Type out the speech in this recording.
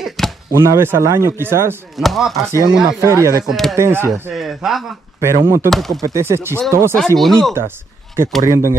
Una vez al año quizás hacían una feria de competencias, pero un montón de competencias chistosas y bonitas que corriendo en